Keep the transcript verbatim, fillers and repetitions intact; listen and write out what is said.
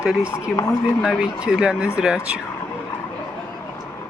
Італійській мові навіть для незрячих.